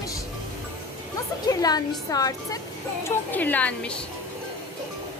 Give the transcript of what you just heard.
Nasıl kirlenmişse artık? Çok kirlenmiş.